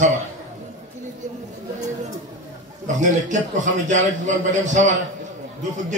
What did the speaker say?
Sawara. Ndax nee na képp ko xam ne jaar ak man ba dem sawara doo fa.